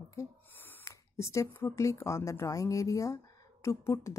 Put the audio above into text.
Okay. Step 4, click on the drawing area to put